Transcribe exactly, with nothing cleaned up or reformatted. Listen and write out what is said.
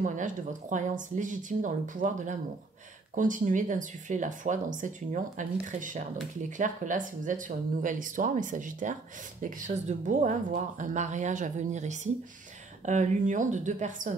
Témoignage de votre croyance légitime dans le pouvoir de l'amour. Continuez d'insuffler la foi dans cette union, amie très chère. Donc il est clair que là, si vous êtes sur une nouvelle histoire, mes Sagittaires, il y a quelque chose de beau, hein, voir un mariage à venir ici. Euh, l'union de deux personnes.